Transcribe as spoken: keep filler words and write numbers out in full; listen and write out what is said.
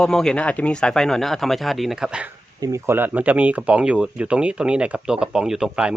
มองเห็นนะอาจจะมีสายไฟหน่อยนะธรรมชาติดีนะครับ ที่มีคนละมันจะมีกระป๋องอยู่อยู่ตรงนี้ตรงนี้นะครับตัวกระป๋องอยู่ตรงปลาย